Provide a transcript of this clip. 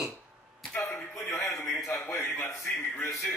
You're not gonna be putting your hands on me any type of way. You got to see me real shit.